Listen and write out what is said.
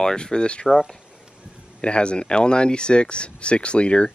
For this truck. It has an L96 6-liter.